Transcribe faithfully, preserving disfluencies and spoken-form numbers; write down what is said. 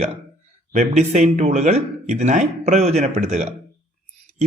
Web design ടൂളുകൾ ഇതിനായി പ്രയോജനപ്പെടുത്തുക.